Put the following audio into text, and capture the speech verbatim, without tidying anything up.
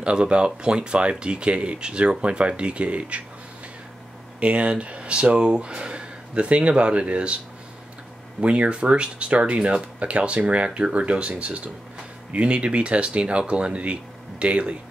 Of about zero point five D K H, zero point five D K H. And so the thing about it is, when you're first starting up a calcium reactor or dosing system, you need to be testing alkalinity daily.